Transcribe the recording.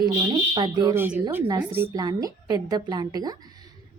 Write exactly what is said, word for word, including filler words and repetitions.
లోనే పదే రోజుల్లో నర్సరీ ప్లాంట్ని పెద్ద ప్లాంట్గా.